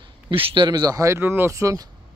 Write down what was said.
Müşterimize hayırlı uğurlu olsun.